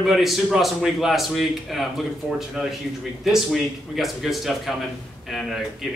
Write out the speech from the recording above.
Everybody, super awesome week last week. Looking forward to another huge week this week. We got some good stuff coming and getting